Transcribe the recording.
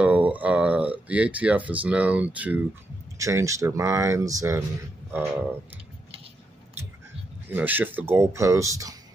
The ATF is known to change their minds and shift the goalpost.